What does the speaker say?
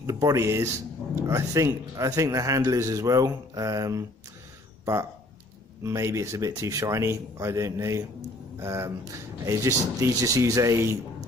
The body is. I think the handle is as well, but maybe it's a bit too shiny. I don't know. These just use a